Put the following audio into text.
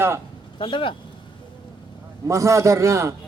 Maha dharna.